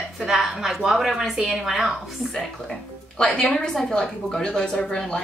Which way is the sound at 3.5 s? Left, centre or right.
Centre.